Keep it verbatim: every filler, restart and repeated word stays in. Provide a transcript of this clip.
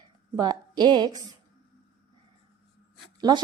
বা এক্স।